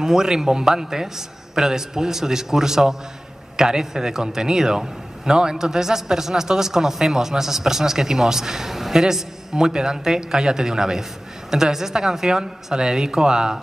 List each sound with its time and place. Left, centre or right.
0.0 s a man's voice: centre